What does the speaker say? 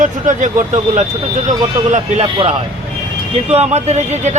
ছোট যে গর্তগুলো, ছোট ছোট গর্তগুলো ফিল আপ করা হয়। কিন্তু আমাদের এই যে যেটা